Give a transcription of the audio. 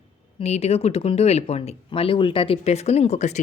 నీట్గా కుట్టుకుంటూ వెళ్ళిపోండి. మళ్ళీ ఉల్టా తిప్పేసుకుని ఇంకొక స్టిచ్.